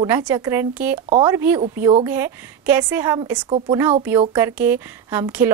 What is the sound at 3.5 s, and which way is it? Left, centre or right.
A woman's voice, centre.